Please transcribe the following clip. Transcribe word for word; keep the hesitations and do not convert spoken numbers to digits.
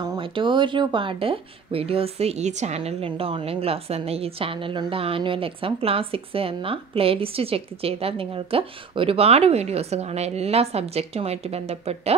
മറ്റൊരുപാട് videos ഈ ചാനലിലുണ്ട്. Online class എന്ന ഈ ചാനലുണ്ട്. Annual exam class six എന്ന പ്ലേലിസ്റ്റ് ചെക്ക് ചെയ്താൽ നിങ്ങൾക്ക് ഒരുപാട് വീഡിയോസ് കാണാം, എല്ലാ സബ്ജക്റ്റുമായിട്ട് ബന്ധപ്പെട്ട്.